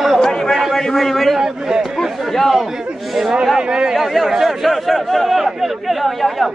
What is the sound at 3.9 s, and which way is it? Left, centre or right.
A man's voice, centre.